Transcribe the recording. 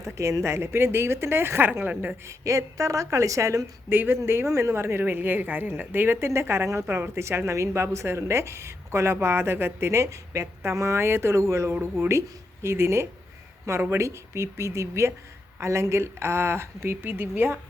അതൊക്കെ എന്തായാലും പിന്നെ ദൈവത്തിന്റെ കരങ്ങളുണ്ട്. എത്ര കളിച്ചാലും ദൈവം എന്ന് പറഞ്ഞൊരു വലിയ കാര്യമുണ്ട്. ദൈവത്തിന്റെ കരങ്ങൾ പ്രവർത്തിച്ചാൽ നവീൻ ബാബു സാറിന്റെ കൊലപാതകത്തിന് വ്യക്തമായ തെളിവുകളോടുകൂടി ഇതിന് മറുപടി PP ദിവ്യ അല്ലെങ്കിൽ PP ദിവ്യ.